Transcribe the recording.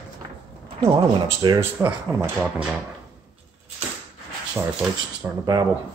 No, I went upstairs. Ugh, what am I talking about? Sorry, folks, starting to babble.